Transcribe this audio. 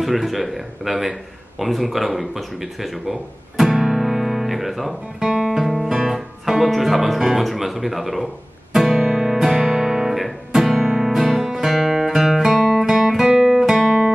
Mute를 해줘야 돼요. 그 다음에 엄지손가락으로 6번 줄 mute 해주고, 네, 그래서 3번 줄, 4번 줄, 5번 줄만 소리 나도록 이렇게.